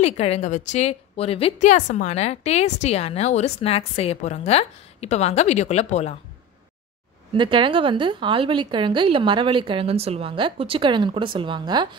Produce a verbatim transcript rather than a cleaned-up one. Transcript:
கிழங்கை வச்சு ஒரு வித்தியாசமான டேஸ்டியான ஒரு ஸ்நாக்ஸ் செய்ய போகிறோங்க. இப்போ வாங்க வீடியோக்குள்ளே போகலாம். இந்த கிழங்கை வந்து ஆழ்வழி கிழங்கு இல்லை மரவள்ளி கிழங்குன்னு சொல்லுவாங்க, குச்சி கிழங்குன்னு கூட சொல்லுவாங்க.